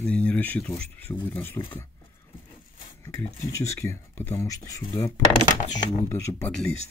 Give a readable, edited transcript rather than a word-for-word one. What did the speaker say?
Я не рассчитывал, что все будет настолько критически, потому что сюда просто тяжело даже подлезть.